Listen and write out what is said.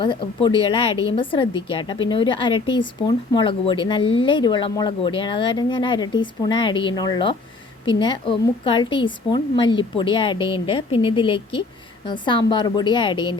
പൊടികൾ ആഡ് ചെയ്യുമ്പോൾ ശ്രദ്ധിക്കുക കേട്ടോ. പിന്നെ ഒരു അര ടീസ്പൂൺ മുളക് പൊടി, നല്ല എരിവുള്ള മുളക് പൊടിയാണ്, അത് കാരണം ഞാൻ അര ടീസ്പൂൺ ആഡ് ചെയ്യണുള്ളൂ. പിന്നെ 3/4 ടീസ്പൂൺ മല്ലിപ്പൊടി ആഡ് ചെയ്യുന്നുണ്ട്. പിന്നെ ഇതിലേക്ക് സാമ്പാർ പൊടി ആഡ് ചെയ്യുന്നുണ്ട്.